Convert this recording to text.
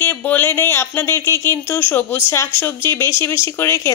বলে নেই আপনাদেরকে কিন্তু সবুজ শাকসবজি বেশি বেশি করে খেতে।